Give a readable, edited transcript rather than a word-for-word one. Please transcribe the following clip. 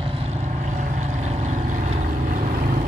(no speech)